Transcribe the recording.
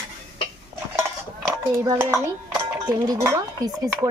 তো এইভাবে আমি চিংড়িগুলো পিস পিস করে।